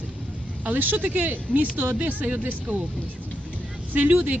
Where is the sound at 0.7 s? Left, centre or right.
Right.